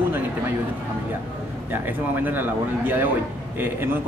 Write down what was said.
En el tema de violencia intrafamiliar. Ya, ese es más o menos la labor del día de hoy. Hemos